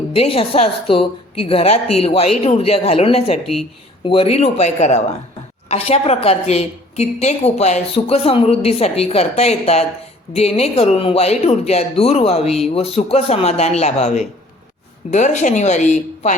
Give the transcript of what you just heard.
उद्देश असा असतो की घरातील वाईट ऊर्जा घालवण्यासाठी वरील उपाय करावा. अशा प्रकारचे कित्येक उपाय सुखसमृद्धीसाठी करता येतात, जेणेकरून वाईट ऊर्जा दूर व्हावी व सुखसमाधान लाभावे. दर शनिवारी.